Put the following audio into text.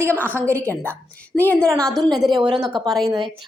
അധികം അഹങ്കരിക്കണ്ട. നീ എന്തിനാണ് അതുലിനെതിരെ ഓരോന്നൊക്കെ പറയുന്നത്?